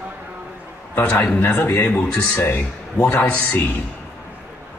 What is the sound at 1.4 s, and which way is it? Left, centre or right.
Speech, left.